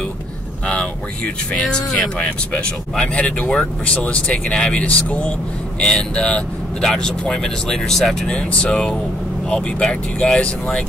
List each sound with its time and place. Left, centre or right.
0.7 s speech: centre